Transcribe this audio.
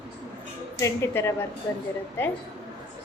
Front ಈ ಥರ work ಬಂದಿರುತ್ತೆ.